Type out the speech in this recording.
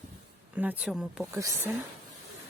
На цьому поки все.